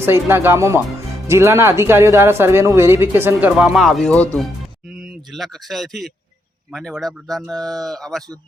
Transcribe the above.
સહિતના ગામોમાં જિલ્લાના અધિકારીઓ દ્વારા સર્વેનું વેરિફિકેશન કરવામાં આવ્યું હતું. જિલ્લા કક્ષાએથી માન્ય વડાપ્રધાન આવાસ યોજના.